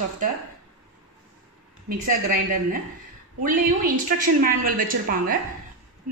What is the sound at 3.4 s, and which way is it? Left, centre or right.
A woman's voice, right.